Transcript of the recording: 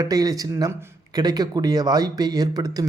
இரட்டை இலை சின்னம் கிடைக்கக்கூடிய வாய்ப்பை ஏற்படுத்தும்.